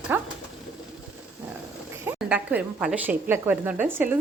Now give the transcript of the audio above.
Okay, ഉണ്ടാക്കി വരുമ്പോൾ പല ഷേപ്പിലൊക്കെ വരുന്നുണ്ട്. ചിലത്.